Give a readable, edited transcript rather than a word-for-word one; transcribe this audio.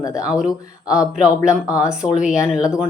ആ ഒരു problem solve ചെയ്യാനുള്ളത്.